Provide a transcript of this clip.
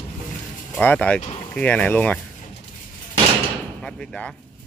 Quá trời cái ghe này luôn rồi. Hết biết đã.